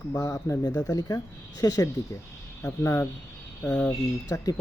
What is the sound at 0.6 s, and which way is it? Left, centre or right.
Speech, left.